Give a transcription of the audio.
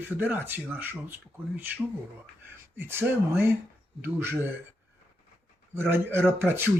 Федерації, нашого споконвічного ворога. І це ми дуже працюємо.